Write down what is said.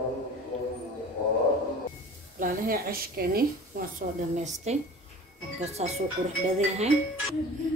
Walaalahay, ceshkani waa soo dhamaystay, marka saasuu qurux badan yahay.